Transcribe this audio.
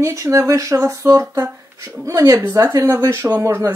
Пшеничная высшего сорта, но не обязательно высшего, можно.